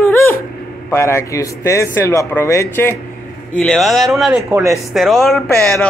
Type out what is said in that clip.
Para que usted se lo aproveche y le va a dar una de colesterol, pero.